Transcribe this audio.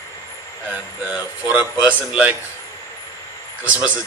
And for a person like Christmas.